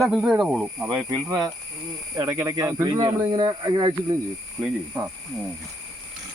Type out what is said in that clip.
Filter ചെയ്താ പോളൂ. അപ്പോൾ filter ഇടയ്ക്കിടയ്ക്ക് ഫിൽറ്റർ നമ്മളിങ്ങനെ ഇങ്ങനെ അഴിച്ച് ക്ലീൻ ചെയ്യും. ക്ലീൻ ചെയ്യും. ആ.